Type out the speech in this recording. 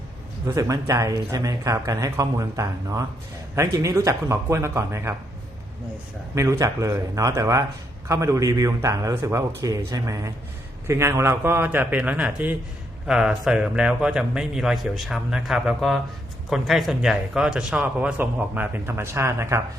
รู้สึกมั่นใจใช่ไหมครับ การให้ข้อมูลต่างๆเนาะแล้วจริงๆนี่รู้จักคุณหมอกล้วยมาก่อนไหมครับ ไม่ทราบ ไม่รู้จักเลยเนาะแต่ว่าเข้ามาดูรีวิวต่างๆ แล้วรู้สึกว่าโอเคใช่ไหมคืองานของเราก็จะเป็นลักษณะที่เสริมแล้วก็จะไม่มีรอยเขียวช้ำนะครับ แล้วก็คนไข้ส่วนใหญ่ก็จะชอบเพราะว่าทรงออกมาเป็นธรรมชาตินะครับ